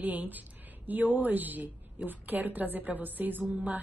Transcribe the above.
Cliente. E hoje eu quero trazer para vocês uma